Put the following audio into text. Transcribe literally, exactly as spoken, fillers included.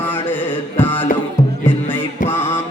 அடுத்தாலும் என்னை பாம்பு.